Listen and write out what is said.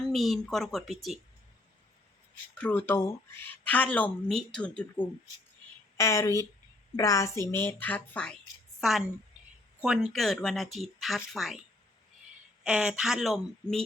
มีนกรกฎพิจิก พลูโตธาตุลมมิถุนตุลกุม แอริสราศีเมษธาตุไฟ ซัน คนเกิดวันอาทิตย์ธาตุไฟ แอร์ธาตุลมมิ